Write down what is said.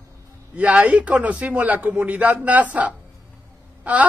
Y ahí conocimos la comunidad NASA.